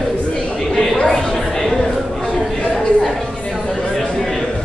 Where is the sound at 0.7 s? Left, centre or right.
Centre.